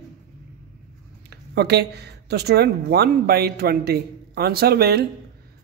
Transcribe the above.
Okay, so student, 1 by 20 answer will.